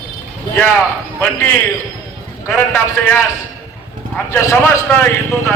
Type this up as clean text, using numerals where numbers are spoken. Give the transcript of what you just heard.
या बंटी करण डापसे यास आमच्या समस्त हिंदू.